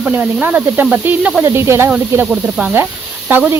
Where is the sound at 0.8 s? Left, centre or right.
Right.